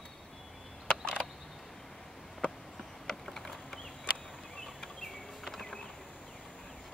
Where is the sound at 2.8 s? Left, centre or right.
Centre.